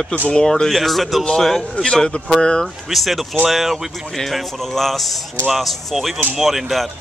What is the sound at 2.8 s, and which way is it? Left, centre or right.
Speech, centre.